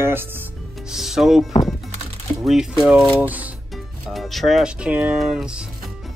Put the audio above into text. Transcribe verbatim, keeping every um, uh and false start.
Soap, refills, uh, trash cans.